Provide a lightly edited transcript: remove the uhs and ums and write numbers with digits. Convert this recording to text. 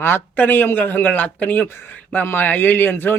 அத்தனையும் கிரகங்கள் அத்தனையும் ஏலியன்ஸோ.